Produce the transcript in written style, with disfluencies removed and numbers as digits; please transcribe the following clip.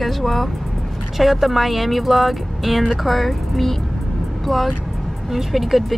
As well. Check out the Miami vlog and the car meet vlog. It was pretty good.